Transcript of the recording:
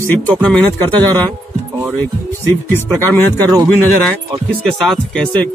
शिव तो अपना मेहनत करता जा रहा है और एक शिव किस प्रकार मेहनत कर रहा है वो भी नजर आए और किसके साथ कैसे।